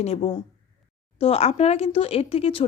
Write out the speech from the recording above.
নেব। তো আপনারা কিন্তু এর থেকে ছোট।